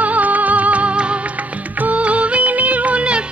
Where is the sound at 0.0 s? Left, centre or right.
Right.